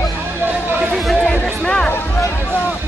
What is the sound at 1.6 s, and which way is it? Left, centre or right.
Music, centre.